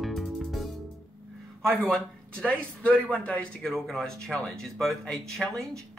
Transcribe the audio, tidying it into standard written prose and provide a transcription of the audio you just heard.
Hi everyone, today's 31 Days to Get Organised challenge is both a challenge